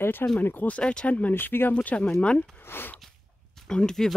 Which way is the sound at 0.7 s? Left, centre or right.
Centre.